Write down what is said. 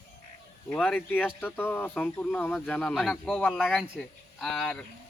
War ইতিহাসটা তো সম্পূর্ণ আমার জানা নাই। মানে কবার লাগাইছে আর।